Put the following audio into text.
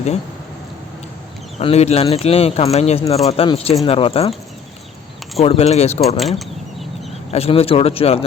ఇది అన్ని వీటిని అన్నిటిని కంబైన్ చేసిన తర్వాత, మిక్స్ చేసిన తర్వాత కోడి పిల్లలకి వేసుకోవడమే. యాక్చువల్లీ మీరు చూడొచ్చు ఎలా.